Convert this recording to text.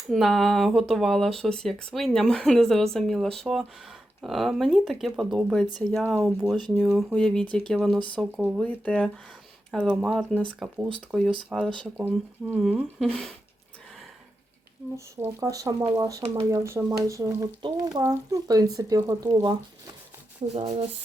Наготувала щось як свиням, не зрозуміло що. Мені таке подобається, я обожнюю. Уявіть, яке воно соковите, ароматне, з капусткою, з фаршиком. Ну що, каша малаша моя вже майже готова. Ну, в принципі, готова. Зараз.